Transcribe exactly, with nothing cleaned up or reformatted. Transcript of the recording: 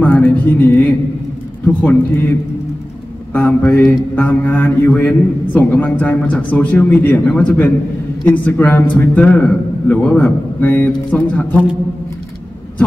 มาในที่นี้ ทุกคนที่ ตามไปตามงานอีเวนต์ส่งกำลังใจมาจากโซเชียลมีเดียไม่ว่าจะเป็น Instagram Twitter หรือว่าแบบในช่องช่อง